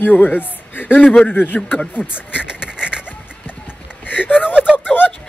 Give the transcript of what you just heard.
POS. Anybody they shoot card put. I don't want to talk too much.